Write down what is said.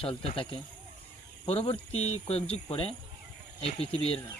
চলতে থাকে। পরবর্তী কয়েক যুগ পরে এই পৃথিবীর